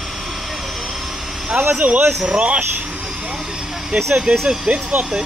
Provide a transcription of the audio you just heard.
I was the worst Rosh. There's a dead spot, eh?